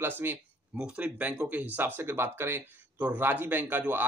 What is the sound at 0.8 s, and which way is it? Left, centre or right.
Speech, centre.